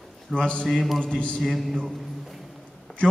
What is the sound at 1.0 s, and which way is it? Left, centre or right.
Speech, left.